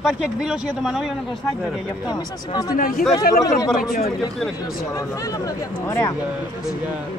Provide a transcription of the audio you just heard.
Υπάρχει εκδήλωση για τον Μανώλη Αναγνωστάκη, παιδιά, γι' αυτό. Στην αρχή δεν θέλαμε να πούμε και όλοι. Ωραία.